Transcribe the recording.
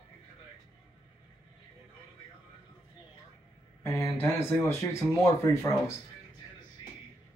And Tennessee will shoot some more free throws.